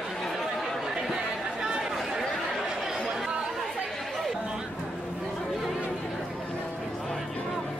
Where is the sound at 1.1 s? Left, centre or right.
Centre.